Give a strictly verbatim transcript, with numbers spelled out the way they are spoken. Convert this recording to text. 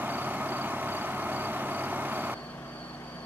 (no speech)